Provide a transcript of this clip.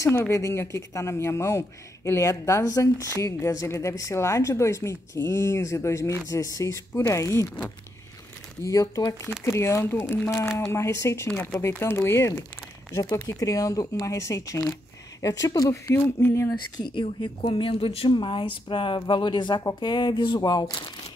Esse novelinho aqui que tá na minha mão, ele é das antigas, ele deve ser lá de 2015, 2016, por aí. E eu tô aqui criando uma receitinha, aproveitando ele, já tô aqui criando uma receitinha. É o tipo do fio, meninas, que eu recomendo demais pra valorizar qualquer visual.